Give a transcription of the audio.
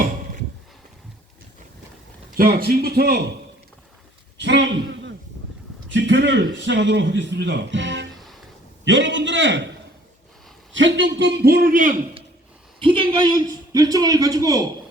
자, 지금부터 차람 집회를 시작하도록 하겠습니다. 여러분들의 생존권 보호를 위한 투쟁과 열정을 가지고.